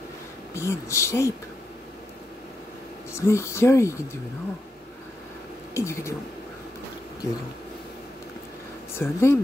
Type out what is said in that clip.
Be in shape. Just make sure you can do it all. And you can do it. You can. Sunday.